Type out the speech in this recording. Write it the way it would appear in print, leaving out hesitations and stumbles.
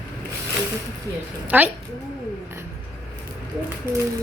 এটাতে কি আছে? আই. ওহো।